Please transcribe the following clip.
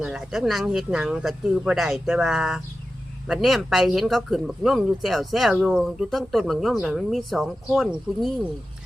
นั่นล่ะจักนั่งเฮ็ดหยังก็จื่อบ่ได้แต่ว่า บัดแนมไปเห็นเขาขึ้นบักยมอยู่แซวๆอยู่เทิงต้นบักยมน่ะมันมีสองคนผู้หญิง